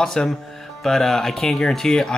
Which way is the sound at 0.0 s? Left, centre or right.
Centre.